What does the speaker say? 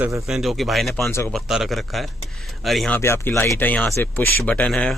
रख सकते हैं, जो कि भाई ने 500 का पत्ता रख रखा है। और यहाँ पे आपकी लाइट है, यहाँ से पुश बटन है।